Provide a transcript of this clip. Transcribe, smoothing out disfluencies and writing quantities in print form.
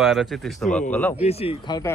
भएर चाहिँ त्यस्तो भएको होला हौ। बेसी खाल्टा।